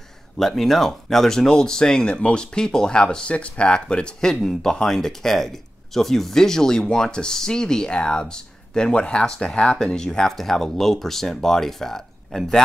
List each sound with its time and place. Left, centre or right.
0.4 s speech: centre